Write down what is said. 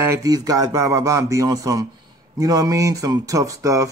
These guys, blah, blah, blah, and be on some, you know what I mean? Some tough stuff.